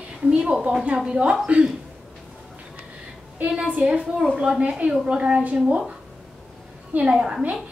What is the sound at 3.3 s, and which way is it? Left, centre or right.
A woman's voice, right.